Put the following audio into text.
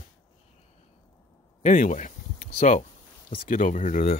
Anyway, so let's get over here to